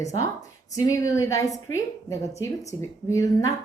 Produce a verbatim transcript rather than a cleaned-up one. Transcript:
그래서 Jimmy will eat ice cream. Negative. Jimmy will not.